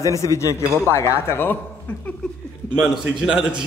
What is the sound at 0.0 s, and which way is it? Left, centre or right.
Speech, left.